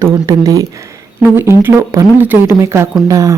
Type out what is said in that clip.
ఉంటుంది. నువ్వు ఇంట్లో పనులు చేయడమే కాకుండా.